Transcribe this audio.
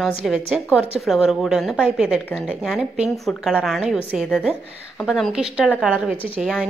Nozzle വെച്ച് കുറച്ച് flower കൂടെ ഒന്ന് പൈപ്പ് ചെയ്തെടുക്കുന്നുണ്ട്. ഞാൻ പിങ്ക് ഫുഡ് കളറാണ് യൂസ് ചെയ്തത്. അപ്പോൾ നമുക്ക് ഇഷ്ടമുള്ള കളർ വെച്ച് ചെയ്യാം.